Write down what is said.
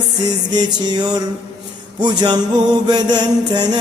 Siz geçiyor bu can bu beden tene.